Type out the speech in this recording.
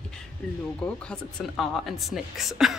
Logo, because it's an R and snakes.